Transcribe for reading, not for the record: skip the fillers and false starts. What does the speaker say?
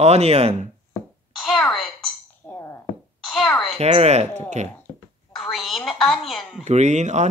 Onion. Carrot. Carrot. Carrot. Okay. Green onion. Green.